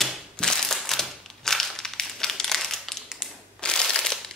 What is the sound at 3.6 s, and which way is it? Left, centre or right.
Crushing, left.